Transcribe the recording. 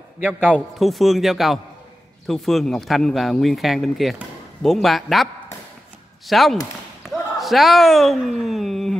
Giao cầu, Thu Phương giao cầu. Thu Phương, Ngọc Thanh và Nguyên Khang bên kia. 4-3, đáp. Xong. Xong.